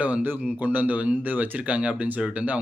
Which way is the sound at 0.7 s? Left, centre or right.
Right.